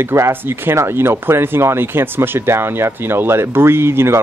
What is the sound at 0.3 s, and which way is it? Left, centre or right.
Speech, right.